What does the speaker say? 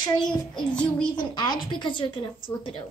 Sure you leave an edge because you're gonna flip it over.